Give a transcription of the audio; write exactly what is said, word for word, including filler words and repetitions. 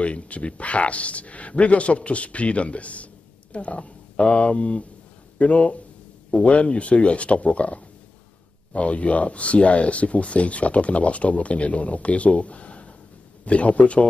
Going to be passed. Bring us up to speed on this. Yeah. Um, you know, when you say you are a stockbroker or you are C I S, people think you are talking about stockbroking alone. Okay, so the operator